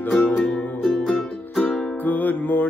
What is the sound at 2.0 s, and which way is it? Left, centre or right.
Music, left.